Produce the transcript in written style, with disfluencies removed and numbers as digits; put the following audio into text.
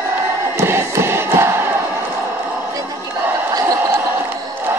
全然聞こえた。